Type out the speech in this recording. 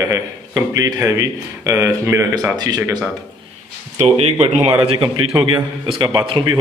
है, complete heavy mirror के साथ, शीशे के साथ। तो एक बेडरूम हमारा जी कंप्लीट हो गया, इसका बाथरूम भी।